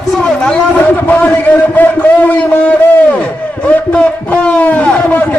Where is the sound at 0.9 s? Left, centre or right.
Left.